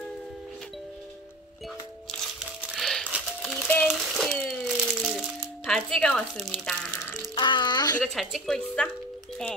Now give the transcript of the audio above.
이벤트 바지가 왔습니다. 아. 이거 잘 찍고 있어? 네.